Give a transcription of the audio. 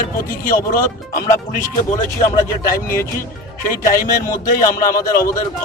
প্রতীকী অবরোধ। আমরা পুলিশকে বলেছি, আমরা যে টাইম নিয়েছি সেই টাইমের মধ্যেই আমরা আমাদের অবরোধের।